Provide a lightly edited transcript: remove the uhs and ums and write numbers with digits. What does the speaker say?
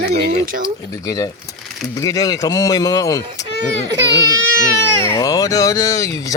Ibigay da. Ibigay da kay kamo may mga on. Oh, da.